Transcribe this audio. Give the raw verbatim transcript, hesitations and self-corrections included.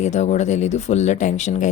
లేదో కూడా తెలీదు. ఫుల్ టెన్షన్గా.